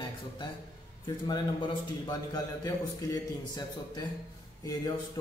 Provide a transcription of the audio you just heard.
Max होता है। फिर तुम्हारे number of steel bar निकालने होते हैं, उसके लिए 3 स्टेप्स होते हैं। Area of